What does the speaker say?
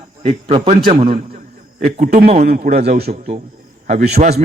एक प्रपंच म्हणून, एक कुटुंब म्हणून पुढे जाऊ शकतो, हा विश्वास मी.